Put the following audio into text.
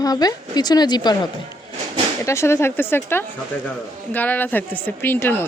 হবে, পিছনে জিপার হবে। এটার সাথে থাকতেছে একটা গারারা থাকতেছে প্রিন্টের মধ্যে।